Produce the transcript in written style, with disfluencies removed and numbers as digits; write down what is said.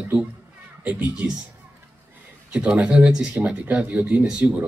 Του επί γης. Και το αναφέρω έτσι σχηματικά, διότι είναι σίγουρο.